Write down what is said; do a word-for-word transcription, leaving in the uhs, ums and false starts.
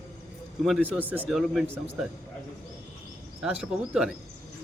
Human resources development సంస్థ అది రాష్ట్ర ప్రభుత్వాన్ని.